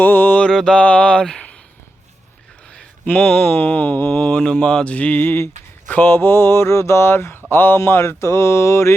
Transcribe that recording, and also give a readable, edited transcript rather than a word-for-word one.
খবরদার মন মাঝি খবরদার আমার তরি।